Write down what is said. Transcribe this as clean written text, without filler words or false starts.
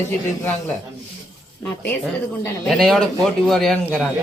பேசிட்டு இருக்கிறாங்களே. நான் பேசுறதுக்கு உண்டான என்னையோட போட்டி போறியாங்கிறாங்க.